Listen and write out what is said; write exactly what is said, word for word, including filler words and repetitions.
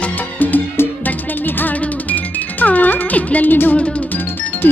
ಬಟ್ಲಲ್ಲಿ ಹಾಡು, ಆ ಹಿತ್ಲಲ್ಲಿ ನೋಡು.